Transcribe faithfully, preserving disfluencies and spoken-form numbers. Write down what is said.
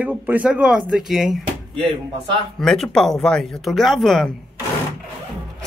O polícia gosta daqui, hein? E aí, vamos passar? Mete o pau, vai. Já tô gravando.